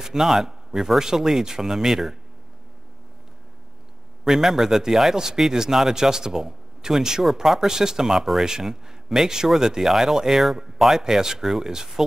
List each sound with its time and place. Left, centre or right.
0.0 s speech: centre
4.2 s speech: centre